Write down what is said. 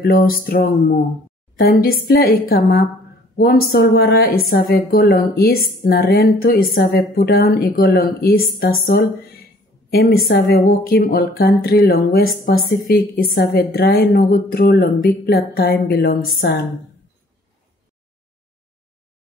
Blo strong moa. Taim dispela i kamap, wom solwara i save go long is, na ren tu i save pundaun i go long is, tasol em i save wokim ol kantri long West Pacific i save drai nogut tru long bikpela taim bilong san.